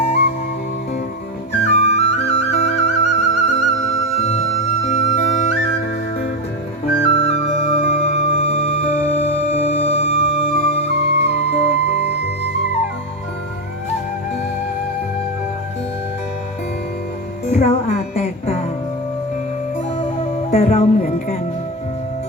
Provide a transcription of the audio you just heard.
เราอาจแตกต่าง แต่เราเหมือนกัน